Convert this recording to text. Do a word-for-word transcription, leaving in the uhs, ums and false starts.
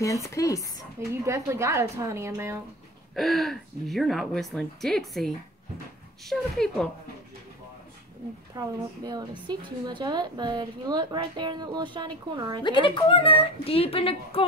Pence piece. Well, you definitely got a tiny amount. You're not whistling Dixie. Show the people. You probably won't be able to see too much of it, but if you look right there in that little shiny corner right there. Look at the corner! Deep in the corner.